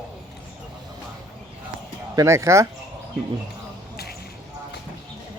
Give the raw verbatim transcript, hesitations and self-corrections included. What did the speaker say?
ไปไหนคะ?